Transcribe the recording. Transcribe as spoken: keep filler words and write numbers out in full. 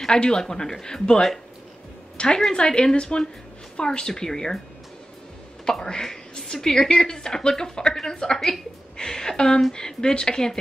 I do like one hundred, but Tiger Inside and this one, far superior. Far superior. Sound like a fart, I'm sorry. Um, bitch, I can't think.